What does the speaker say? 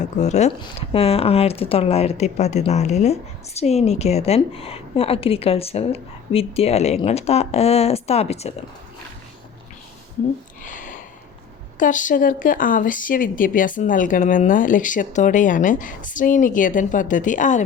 Tagore 1914 Sriniketan agricultural വിദ്യാലയങ്ങൾ സ്ഥാപിച്ചത്. കർഷകർക്ക് അവശ്യ വിദ്യാഭ്യാസം നൽകണമെന്ന ലക്ഷ്യത്തോടെയാണ് ശ്രീനികേതൻ പദ്ധതി ആരംഭിച്ചത്.